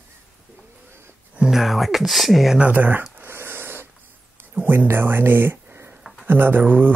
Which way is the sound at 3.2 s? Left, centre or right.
Right.